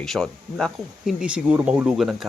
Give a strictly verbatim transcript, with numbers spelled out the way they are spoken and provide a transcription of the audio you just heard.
Naku, hindi siguro mahulugan ng.